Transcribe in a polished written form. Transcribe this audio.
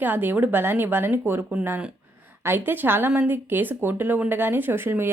ఆ దేవుడు బలాన్ని ఇవ్వాలని కోరుకున్నాను. అయితే చాలామంది కేసు కోర్టులో ఉండగానే సోషల్ మీడియా.